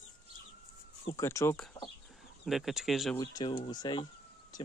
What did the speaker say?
У качок, де качки живуть, чи у гусей, чи